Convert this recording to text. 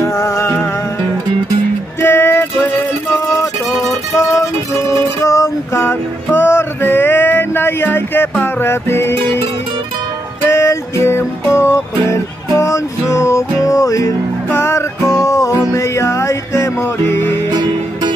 Llegó el motor con su roncar, ordena y hay que partir. El tiempo cruel con su buir, carcome y hay que morir.